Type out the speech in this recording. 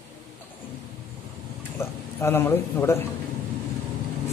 അത് നമ്മൾ ഇവിടെ.